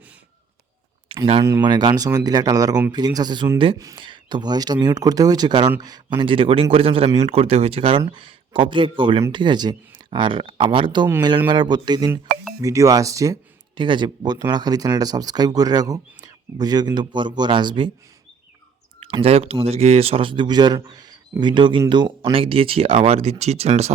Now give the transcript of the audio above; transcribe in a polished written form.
গান মানে গান সময় দিলে একটা আলাদা রকম ফিলিংস আসে শুনতে। তো ভয়েসটা মিউট করতে হয়েছে, কারণ মানে যে রেকর্ডিং করেছিলাম সেটা মিউট করতে হয়েছে, কারণ কপিরাইট প্রবলেম, ঠিক আছে। আর আবার তো মিলন মেলার প্রত্যেক দিন ভিডিও আসছে, ঠিক আছে। তোমরা খালি চ্যানেলটা সাবস্ক্রাইব করে রাখো, ভিডিও কিন্তু পরপর আসবে। যাই হোক, তোমাদেরকে সরস্বতী পূজার ভিডিও কিন্তু অনেক দিয়েছি, আবার দিচ্ছি, চ্যানেলটা।